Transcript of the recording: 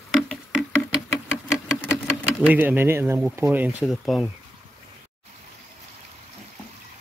Leave it a minute and then we'll pour it into the pan.